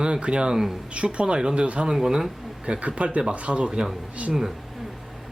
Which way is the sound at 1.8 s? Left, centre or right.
Right.